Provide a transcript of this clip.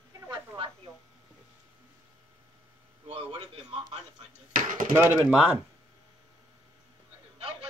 Away from my fuel. Well, it would have been mine if I took it. No, it'd have been mine. No, it